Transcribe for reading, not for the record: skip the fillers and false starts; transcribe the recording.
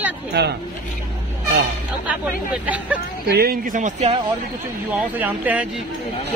हाँ। हाँ। और का बोलूं बेटा? तो ये इनकी समस्या है। और भी कुछ युवाओं से जानते हैं जी।